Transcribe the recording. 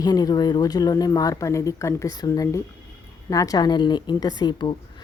15-20 రోజుల్లోనే మార్పు అనేది కనిపిస్తుందండి. నా ఛానల్ని ఇంతసేపు.